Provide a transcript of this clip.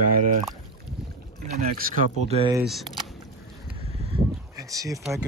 Nevada in the next couple days and see if I can.